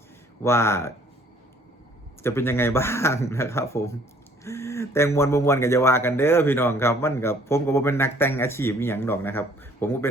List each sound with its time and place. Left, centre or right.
0.4 s speech: centre
2.2 s speech: centre